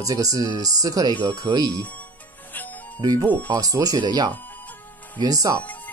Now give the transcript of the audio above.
这个是斯克雷格可以，吕布啊，锁血的药，袁绍。